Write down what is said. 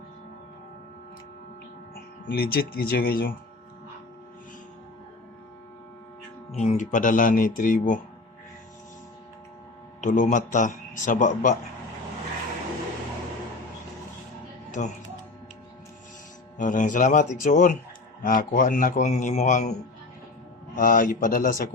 Legit gid siya, guys, oh. Yung gipadala ni Tribo. Tulo mata sa baba. Ito. Maraming salamat, igsuon. Kuhaan na ko ang imuhang gipadala sa.